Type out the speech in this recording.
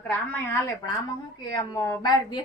આમાંય હાલે, પણ આમાં શું કે આમ બહાર.